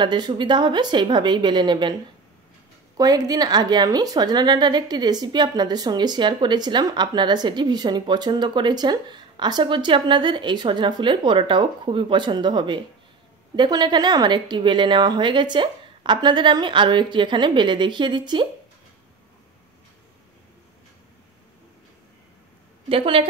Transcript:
আপনাদের সুবিধা হবে সেইভাবেই বেলে নেবেন। কয়েকদিন আগে আমি সজনা ডাঁটার একটি রেসিপি আপনাদের সঙ্গে শেয়ার করেছিলাম, আপনারা সেটি ভীষণই পছন্দ করেছেন। আশা করছি আপনাদের এই সজনা ফুলের পরোটাও খুবই পছন্দ হবে। দেখুন, এখানে আমার একটি বেলে নেওয়া হয়ে গেছে। আপনাদের আমি আরও একটি এখানে বেলে দেখিয়ে দিচ্ছি। দেখুন, এখানে।